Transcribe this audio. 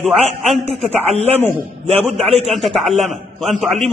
دعاء أنت تتعلمه، لابد عليك أن تتعلمه وأن تعلمه.